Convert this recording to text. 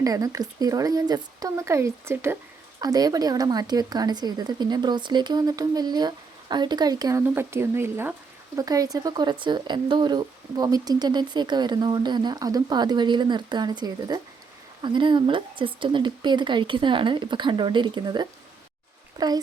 ഉണ്ടായിരുന്നു. Crispy role ഞാൻ just ഒന്ന് കഴിച്ചിട്ട് അതേപടി അവിടെ മാറ്റി വെക്കുകയാണ് ചെയ്തത്. പിന്നെ ബ്രോസ്റ്റിലേക്ക് വന്നിട്ടും വലിയ ആയിട്ട് കഴിക്കാനൊന്നും പറ്റിയൊന്നുമില്ല. അപ്പോൾ കഴിച്ചപ്പോൾ കുറച്ച് എന്തോ ഒരു വോമിറ്റിംഗ് ടെൻഡൻസിയൊക്കെ വരുന്നതുകൊണ്ട് തന്നെ അതും പാതി വഴിയിൽ നിർത്തുകയാണ് ചെയ്തത്. അങ്ങനെ നമ്മൾ ജസ്റ്റ് ഒന്ന് ഡിപ്പ് ചെയ്ത് കഴിക്കുന്നതാണ് ഇപ്പോൾ കണ്ടുകൊണ്ടിരിക്കുന്നത്. പ്രൈസ്.